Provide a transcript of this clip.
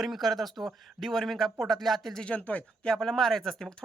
करत असतो. डिवर्मिंग का पोटातले आतील जे जंतू आहेत ते आपल्याला मारायचं असते. मग.